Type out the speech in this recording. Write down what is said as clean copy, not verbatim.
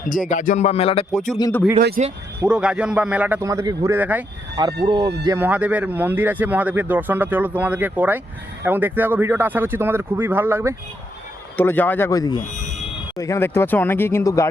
যে গাজন বা মেলাটা প্রচুর কিন্তু ভিড় হয়েছে। পুরো গাজন বা মেলাটা তোমাদেরকে ঘুরে দেখাই, আর পুরো যে মহাদেবের মন্দির আছে মহাদেবের দর্শনটা চলো তোমাদেরকে করাই এবং দেখতে থাকো ভিডিওটা। আশা করছি তোমাদের খুবই ভালো লাগবে। চলো যাওয়া যাক ওইদিকে। তো এখানে দেখতে পাচ্ছ অনেকেই কিন্তু গাড়ি।